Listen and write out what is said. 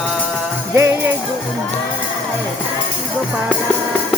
Jaya Govinda Gopala.